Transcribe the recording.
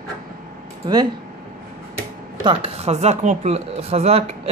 טאק, חזק כמו חזק.